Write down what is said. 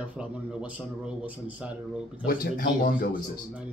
I want to know what's on the road, what's on the side of the road. Because how long ago was this?